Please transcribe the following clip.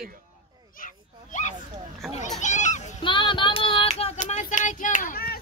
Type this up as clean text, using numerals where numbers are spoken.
Come on, vamos, Aqua. Come on, Cyclone.